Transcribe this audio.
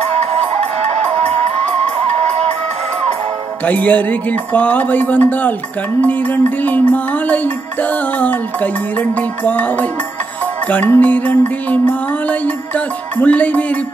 கையருகில் பாவை வந்தால் கண்ணிரண்டில் மாலையிட்டால், கையிரண்டில் பாவை கண்ணிரண்டில் மாலையிட்டால் முல்லை வீரி.